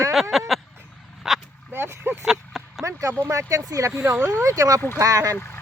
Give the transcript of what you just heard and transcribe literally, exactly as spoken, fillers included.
แบบจังซี่มันก็บ่มักจังซี่ล่ะพี่น้องเอ้ยจังว่าผู้ขาหั่น